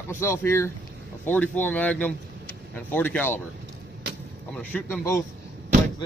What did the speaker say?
Myself here a 44 Magnum and a 40 caliber. I'm going to shoot them both like this.